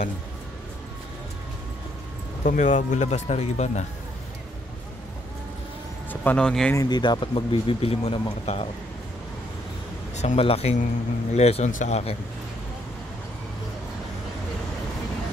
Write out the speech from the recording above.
Ito may bagong labas na ribbon ah. Sa panahon ngayon, hindi dapat magbibili mo ng mga tao. Isang malaking lesson sa akin.